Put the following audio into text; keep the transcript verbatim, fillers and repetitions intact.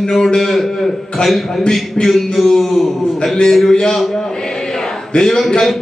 നിന്നോട് കൽപ്പിക്കുന്നു. ഹല്ലേലൂയ. ദൈവം.